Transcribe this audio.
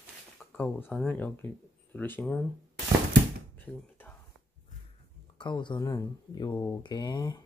카카오 우산을 여기 누르시면 펴집니다. 카카오 우산은 요게.